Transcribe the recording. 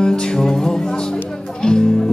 't gaot.